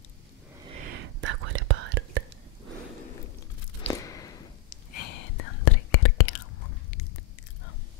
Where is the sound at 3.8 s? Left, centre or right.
Centre.